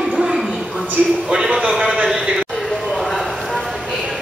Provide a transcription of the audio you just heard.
ドアにご注意。お荷物を体に引いてください。